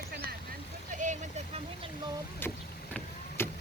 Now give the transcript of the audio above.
ขนาดนั้นชุดตัวเองมันจะทำให้มันล้ม